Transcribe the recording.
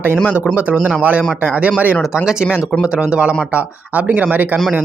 இனிமேல் அந்த குடும்பத்தில் வந்து நான் வாழவே மாட்டேன். அதே மாதிரி என்னோட தங்கச்சியுமே அந்த குடும்பத்தில் வந்து வாழ மாட்டா அப்படிங்கிற மாதிரி கண்மணி.